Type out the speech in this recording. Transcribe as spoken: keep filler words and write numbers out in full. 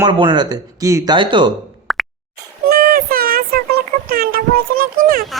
আমার বোনের হাতে, কি তাই তো? না স্যার, আজ সকালে খুব ঠান্ডা পড়েছিল কি না।